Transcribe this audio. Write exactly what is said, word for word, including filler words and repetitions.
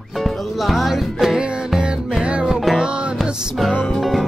A live band and marijuana smoke.